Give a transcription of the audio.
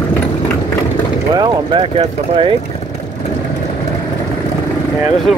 Well, I'm back at the bike, and this is